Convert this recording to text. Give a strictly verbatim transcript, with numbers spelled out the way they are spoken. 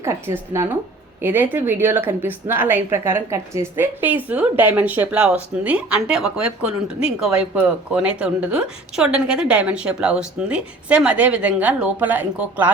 Cut చేస్తున్నాను. ఏదైతే వీడియోలో కనిపిస్తుందో ఆ లైన్ ప్రకారం కట్ చేస్తే పీసు డైమండ్ షేప్లా వస్తుంది. అంటే ఒకవైపు కోన్ ఉంటుంది, ఇంకో వైపు కోన్ అయితే ఉండదు. చూడడానికి అయితే డైమండ్ షేప్లా వస్తుంది. సేమ్ అదే విధంగా లోపల ఇంకో క్లాత్.